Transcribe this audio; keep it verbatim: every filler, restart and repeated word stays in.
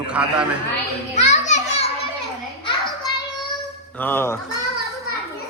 ખાતા નહીં. હા.